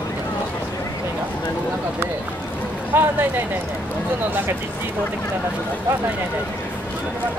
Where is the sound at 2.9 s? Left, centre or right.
Right.